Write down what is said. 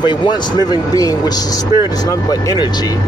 A once living being, which the spirit is nothing but energy.